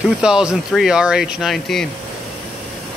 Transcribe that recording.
2003 RH19.